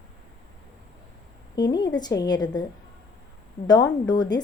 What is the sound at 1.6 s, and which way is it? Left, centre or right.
A woman's voice, centre.